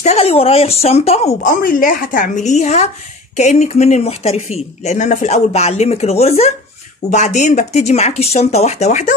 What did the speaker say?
اشتغلي ورايا الشنطة وبأمر الله هتعمليها كأنك من المحترفين، لأن أنا في الأول بعلمك الغرزة وبعدين ببتدي معاكي الشنطة واحدة واحدة.